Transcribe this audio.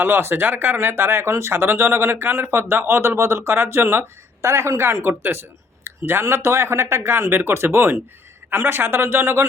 ভালো আছে, যার কারণে তারা এখন সাধারণ জনগণের কানের পর্দা অদল বদল করার জন্য তারা এখন গান করতেছে। জান্নাত এখন একটা গান বের করছে, বোন আমরা সাধারণ জনগণ।